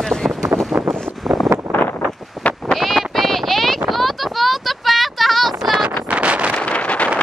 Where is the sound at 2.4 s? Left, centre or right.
Left.